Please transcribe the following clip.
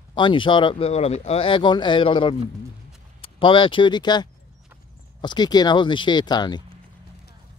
Annyi is arra valami, Egon, Pavel Csődike, azt ki kéne hozni sétálni.